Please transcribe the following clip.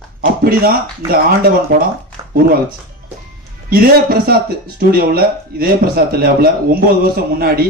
அப்படிதான் இந்த ஆண்டவன் படம் உருவாகுச்சு. இதே பிரசாத் ஸ்டூடியோவில், இதே பிரசாத் லேப்ல 9 வருஷம் முன்னாடி.